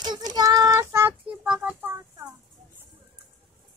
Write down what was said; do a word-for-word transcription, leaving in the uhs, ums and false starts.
Садки покататься.